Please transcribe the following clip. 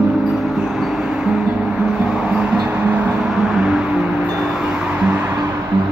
(no speech)